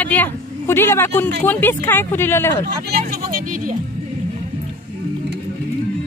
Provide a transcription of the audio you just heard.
দিয়া, সুধি ল'বা কোন কোন পিচ খাই, সুধি ল'লে হ'ল। দি দিয়া।